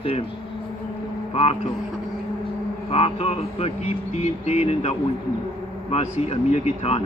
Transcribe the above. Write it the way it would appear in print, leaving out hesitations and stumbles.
Vater, Vater, vergib denen da unten, was sie an mir getan.